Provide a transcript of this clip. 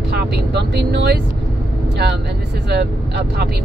Popping, bumping noise. And this is a popping,